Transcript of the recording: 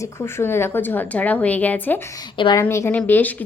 খুব সুন্দর দেখো ঝরঝরা হয়ে গেছে। এবার আমি এখানে বেশ।